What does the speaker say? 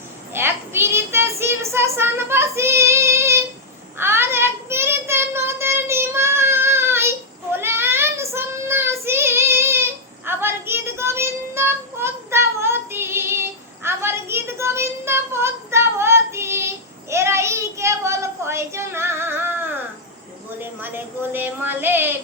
এক পিড়িতে শিব শ্মশানবাসী, আর এক পিড়িতে নদের নিমাই হলেন সন্ন্যাসী। আবার গীত গোবিন্দ পদ্মাবতী, আবার গীত গোবিন্দ পদ্মাবতী, এরাই কেবল কয়জনা। গোলে মালে গোলে মালে।